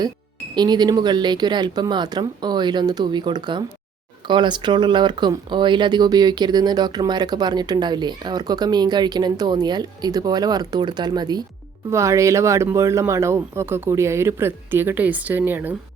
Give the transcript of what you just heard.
ഇനി ഇതിന് മുകളിലേക്ക് ഒരല്പം മാത്രം ഓയിലൊന്ന് തൂവി കൊടുക്കാം. കൊളസ്ട്രോൾ ഉള്ളവർക്കും ഓയിൽ അധികം ഉപയോഗിക്കരുതെന്ന് ഡോക്ടർമാരൊക്കെ പറഞ്ഞിട്ടുണ്ടാവില്ലേ, അവർക്കൊക്കെ മീൻ കഴിക്കണമെന്ന് തോന്നിയാൽ ഇതുപോലെ വറുത്ത് കൊടുത്താൽ മതി. വാഴയില വാടുമ്പോഴുള്ള മണവും ഒക്കെ കൂടിയായ ഒരു പ്രത്യേക ടേസ്റ്റ് തന്നെയാണ്.